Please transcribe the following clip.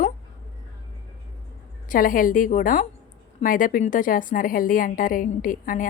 చాలా హెల్దీ కూడా. మైదా పిండితో చేస్తున్నారు, హెల్దీ అంటారు ఏంటి అని.